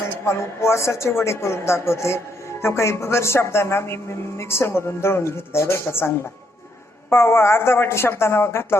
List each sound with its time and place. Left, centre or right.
0.3 s speech: left